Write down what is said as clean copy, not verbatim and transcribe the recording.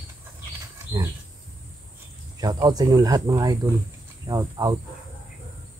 Yan. Shout out sa inyo lahat mga idol. Shout out.